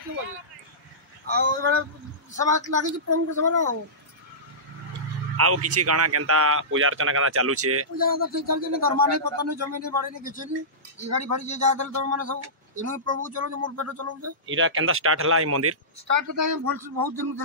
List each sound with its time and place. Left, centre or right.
1.3 s speech: right
5.4 s speech: right
10.2 s speech: centre
11.1 s speech: right